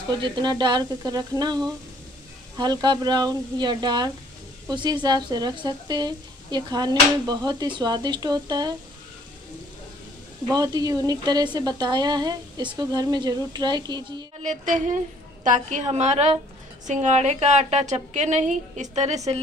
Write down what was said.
इसको जितना डार्क रखना हो, हल्का ब्राउन या डार्क, उसी हिसाब से रख सकते हैं। ये खाने में बहुत ही स्वादिष्ट होता है। बहुत ही यूनिक तरह से बताया है, इसको घर में ज़रूर ट्राई कीजिए। लेते हैं ताकि हमारा सिंगाड़े का आटा चपके नहीं। इस तरह से।